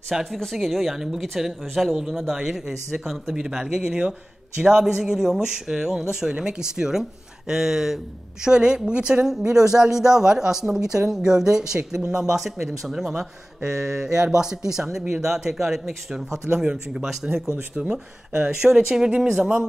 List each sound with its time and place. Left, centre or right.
0.1 s a woman's voice: centre